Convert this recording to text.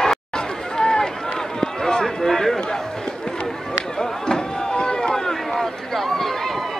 That's it right there.